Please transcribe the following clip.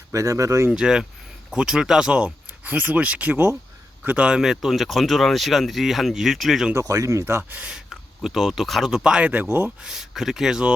왜냐면은 이제 고추를 따서 후숙을 시키고 그 다음에 또 이제 건조하는 시간들이 한 일주일 정도 걸립니다. 또 가루도 빻아야 되고 그렇게 해서.